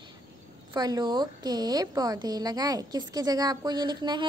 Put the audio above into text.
फलों के पौधे लगाए। किसके जगह आपको ये लिखना है?